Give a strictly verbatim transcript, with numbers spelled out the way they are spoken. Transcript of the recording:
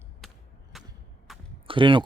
그래놓고.